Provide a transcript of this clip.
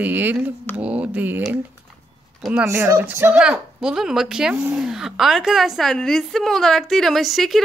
Değil, bu değil. Bundan bir araba çıkıyor. Heh, buldun mu bakayım? Arkadaşlar resim olarak değil ama şekil.